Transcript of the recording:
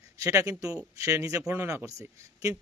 সেটা কিন্তু সে নিজে বর্ণনা করছে। কিন্তু।